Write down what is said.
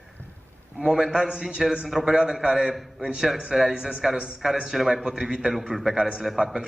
Momentan, sincer, sunt într-o perioadă în care încerc să realizez care sunt cele mai potrivite lucruri pe care să le fac. Pentru